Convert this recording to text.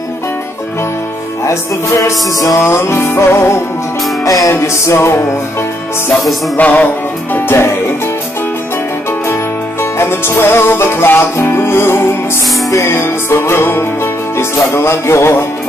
As the verses unfold and your soul suffers a long day, and the 12 o'clock gloom spins the room, you struggle on your